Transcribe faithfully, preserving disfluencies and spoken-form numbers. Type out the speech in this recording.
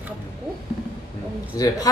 다 보고 음. 이제.